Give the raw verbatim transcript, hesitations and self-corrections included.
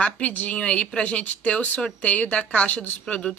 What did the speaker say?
Rapidinho aí pra gente ter o sorteio da caixa dos produtos.